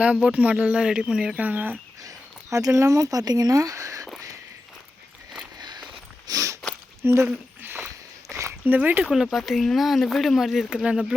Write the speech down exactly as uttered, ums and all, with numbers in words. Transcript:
Boat மாடலில் ready பண்ணியிருக்காங்க. அது இல்லாமல் பார்த்தீங்கன்னா இந்த இந்த வீட்டுக்குள்ளே பார்த்தீங்கன்னா அந்த வீடு மாதிரி இருக்குல்ல, அந்த ப்ளூ.